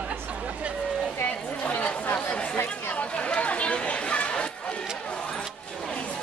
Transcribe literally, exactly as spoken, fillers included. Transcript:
Okay, it's in a minute.